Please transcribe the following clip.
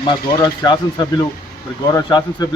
మా గౌరవ శాసనసభ్యులు, మరి గౌరవ శాసనసభ్యులు.